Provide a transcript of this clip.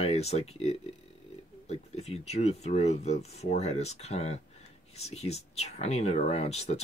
Eyes, like if you drew through, the forehead is kind of, he's turning it around, just the